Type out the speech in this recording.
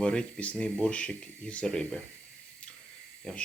Варить пісний борщик із риби. Я вже